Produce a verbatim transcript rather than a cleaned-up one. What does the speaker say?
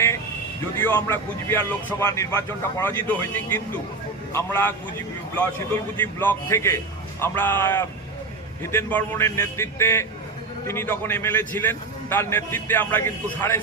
যদিও আমরা কুচবিহার লোকসভা নির্বাচনটা পরাজিত হয়েছি, কিন্তু আমরা কুচ শীতলকুচি ব্লক থেকে আমরা হিতেন বর্মনের নেতৃত্বে, তিনি তখন এমএলএ ছিলেন, তার নেতৃত্বে আমরা কিন্তু সাড়ে।